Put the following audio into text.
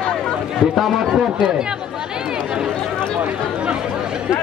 Vita Maxerte.